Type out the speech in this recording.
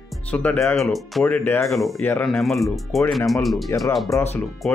శుద్ధ డేగలు, కోడి డేగలు, ఎర్ర నెమళ్ళు, కోడి నెమళ్ళు, ఎర్ర అబ్రాసులు, కోడి.